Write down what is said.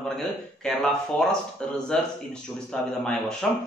പറഞ്ഞത്. Kerala forest research institute സ്ഥാപിതമായ വർഷം.